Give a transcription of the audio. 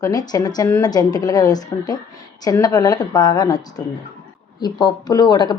చిన్న చిన్న జంతికలుగా వేసుకుంటే చిన్న పిల్లలకి బాగా నచ్చుతుంది. ఈ పప్పులు.